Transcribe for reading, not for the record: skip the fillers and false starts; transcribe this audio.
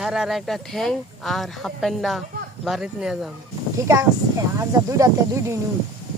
আর একটা ঠ্যাং আর হাফ প্যান্টটা বাড়িতে নিয়ে যাম। ঠিক আছে, আজ দুইটাতে দুই দিন।